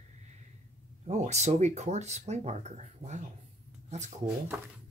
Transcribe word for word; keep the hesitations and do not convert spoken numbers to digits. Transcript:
Oh, a Soviet core display marker. Wow, that's cool.